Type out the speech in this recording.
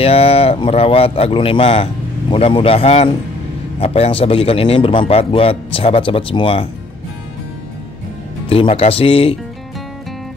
Merawat aglonema. Mudah-mudahan apa yang saya bagikan ini bermanfaat buat sahabat-sahabat semua. Terima kasih.